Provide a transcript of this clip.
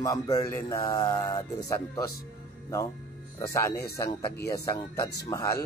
Ma'am Berlin de los Santos, no? Rasani sang tag-iya sang Taj Mahal.